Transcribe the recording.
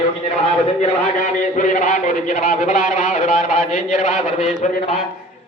యోగిని నమః, వసంతి నమః, కామేశ్వరి నమః, మోదిన్య నమః, విమలా నమః, అరుణా నమః, జయంత్య నమః, సర్వేశ్వరి నమః.